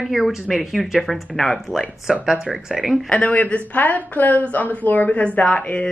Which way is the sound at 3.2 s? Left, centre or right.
Left.